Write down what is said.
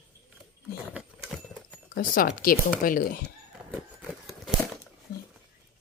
นี่ ก็สอดเก็บลงไปเลย